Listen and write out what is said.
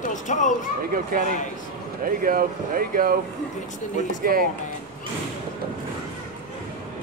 Those toes. There you go, Kenny. Nice. There you go. There you go. Pinch the knees. Come on, man.